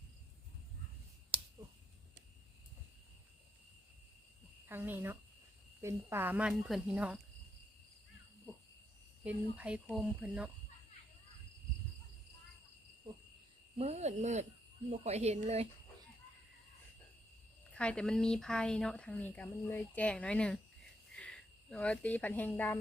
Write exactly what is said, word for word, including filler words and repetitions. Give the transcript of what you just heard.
ทางนี้เนาะ เป็นป่ามันเพิ่นพี่น้อง เห็นไผ่โคมเพิ่นเนาะ มืดมืดบ่ค่อยเห็นเลย ใครแต่มันมีไพ่เนาะทางนี้ก็มันเลยแจ้งหน่อยหนึ่ง แล้วตีผันแหงดำ